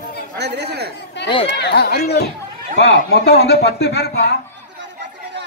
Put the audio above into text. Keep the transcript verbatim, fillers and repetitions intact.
பா மொத்தம் வந்து பத்து பேருப்பா.